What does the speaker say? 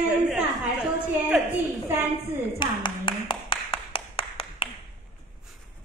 上台抽签，第三次唱名。